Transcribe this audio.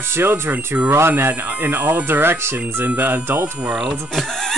Children to run in all directions in the adult world.